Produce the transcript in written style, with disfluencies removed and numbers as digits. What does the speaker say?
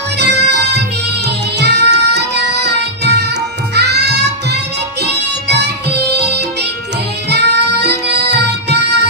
आकर के दही बिखराना।